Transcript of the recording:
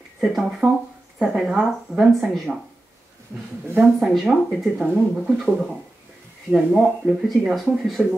Cet enfant s'appellera 25 juin. 25 juin était un nom beaucoup trop grand. Finalement, le petit garçon fut seulement